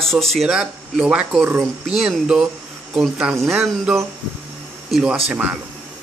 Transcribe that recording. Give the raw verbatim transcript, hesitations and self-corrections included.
Sociedad lo va corrompiendo, contaminando y lo hace malo.